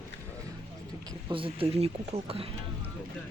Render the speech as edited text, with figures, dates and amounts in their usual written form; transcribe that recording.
Такі позитивні куколки.